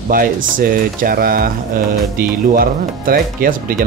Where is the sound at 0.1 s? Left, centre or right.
Right.